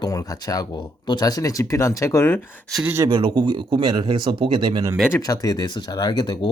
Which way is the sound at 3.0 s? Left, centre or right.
Right.